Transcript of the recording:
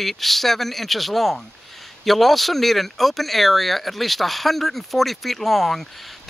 Feet 7 inches long. You'll also need an open area at least 140 feet long.